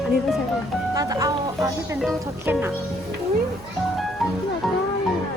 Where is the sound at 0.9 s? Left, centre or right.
Centre.